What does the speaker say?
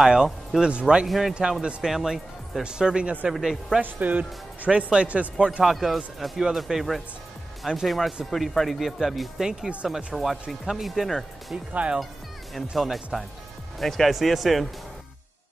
Kyle. He lives right here in town with his family. They're serving us every day fresh food, tres leches, pork tacos, and a few other favorites. I'm Jay Marks of Foodie Friday DFW. Thank you so much for watching. Come eat dinner, meet Kyle, and until next time. Thanks, guys. See you soon.